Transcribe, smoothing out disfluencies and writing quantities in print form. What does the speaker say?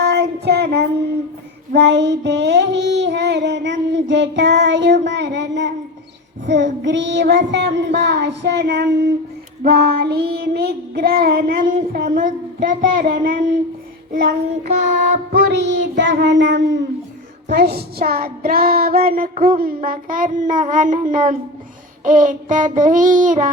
కాంచనం వైదేహీహరణం జటాయుమరణం సుగ్రీవ సంభాషణం వాలి నిగ్రహణం సముద్రతరణం లంకాపురీ దహనం పశ్చాద్రావణ కుంభకర్ణహననం ఏతద్ హి.